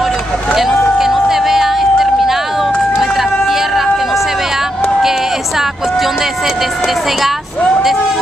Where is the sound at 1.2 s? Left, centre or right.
Centre.